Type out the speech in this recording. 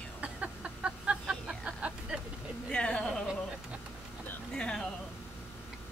Yeah. No. No. No.